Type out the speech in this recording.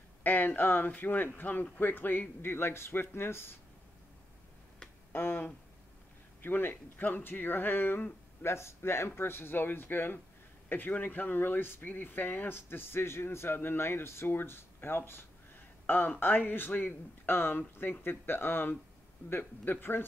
And if you want it to come quickly, do like swiftness. If you want it to come to your home, that's the Empress is always good. If you want to come really speedy, fast decisions, the Knight of Swords helps. I usually think that the Prince